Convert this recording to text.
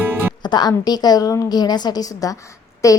आता आमटी करून घेण्यासाठी सुद्धा तेल.